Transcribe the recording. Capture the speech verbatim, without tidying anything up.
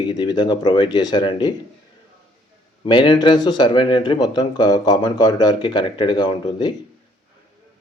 ఇది విధంగా ప్రొవైడ్ చేశారండి. Main entrance, servant entry మొత్తం కామన్ కారిడార్కి కనెక్టెడ్గా ఉంటుంది.